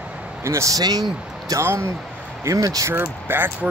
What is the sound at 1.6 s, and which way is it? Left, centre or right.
Speech, right.